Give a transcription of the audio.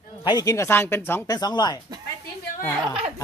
ใครจะกินก็สั่งเป็น 200 ไปติ้มเดียว